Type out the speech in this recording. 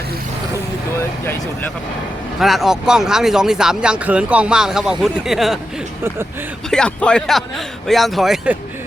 กระทุงตัวใหญ่สุดแล้วครับ ขนาดออกกล้องครั้งที่สองที่สามยังเขินกล้องมากเลยครับอาพุทธเนี่ย พยายามถอยแล้วพยายามถอย